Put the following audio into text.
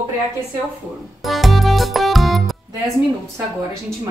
Vou pré-aquecer o forno. 10 minutos agora a gente